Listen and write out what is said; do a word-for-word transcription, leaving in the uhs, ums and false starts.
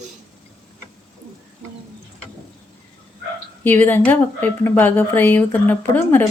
ఈ విధంగా ఒకవైపున బాగా ఫ్రై అవుతున్నప్పుడు మరొక.